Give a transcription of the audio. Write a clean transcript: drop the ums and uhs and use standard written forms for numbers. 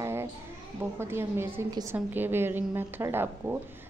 है। बहुत ही अमेजिंग किस्म के वेयरिंग मेथड आपको।